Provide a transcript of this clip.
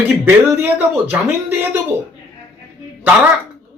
কি বেল দিয়ে দেবো, জামিন দিয়ে দেবো? তারা